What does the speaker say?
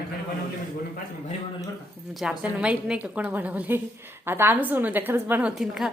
बनवले म्हणजे बनवून पाहते, मग भारी बनवले बरं का. म्हणजे आता त्यांना माहित नाही का कोण बनवले. आता आणू सोनू त्या खरंच बनवतील का?